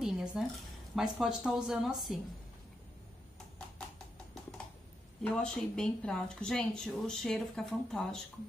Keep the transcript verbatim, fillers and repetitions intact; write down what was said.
Linhas, né? Mas pode estar usando assim. Eu achei bem prático. Gente, o cheiro fica fantástico.